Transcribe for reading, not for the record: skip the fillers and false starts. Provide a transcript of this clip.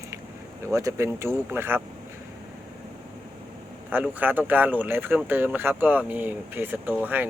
หรือว่าจะเป็น JOOX นะครับ ถ้าลูกค้าต้องการโหลดอะไรเพิ่มเติมนะครับ ก็มี Play Store ให้